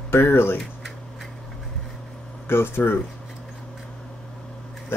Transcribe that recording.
Barely go through.